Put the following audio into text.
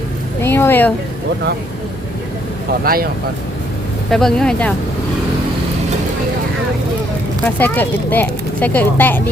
นี่มาเบล รถเนาะ ถอดไล่ออกก่อน ไปเบิ่งอยู่ให้เจ้า ก็ใส่เกิดเป็นแตะใส่เกิดเป็นแตะดี